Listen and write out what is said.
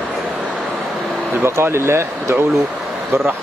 البقاء لله، ادعوا له بالرحمة.